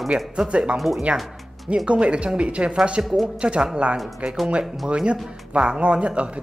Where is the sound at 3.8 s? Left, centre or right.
Right.